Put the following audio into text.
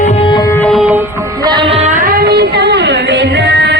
Namami तं.